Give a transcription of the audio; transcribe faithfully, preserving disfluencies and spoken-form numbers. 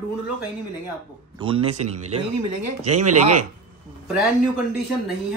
ढूंढ लो, कहीं नहीं मिलेंगे आपको, ढूंढने से नहीं मिलेगा, कहीं नहीं मिलेंगे, यही मिलेंगे। Brand new condition नहीं है।